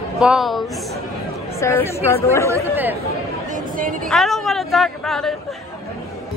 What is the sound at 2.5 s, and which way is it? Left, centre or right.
Speech, centre.